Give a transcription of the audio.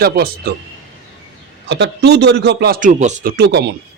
প্রস্থ, অর্থাৎ টু দৈর্ঘ্য প্লাস টু প্রস্থ, টু কমন।